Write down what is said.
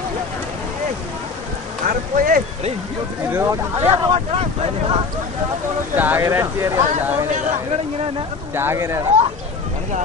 ചാകര. ചാകര.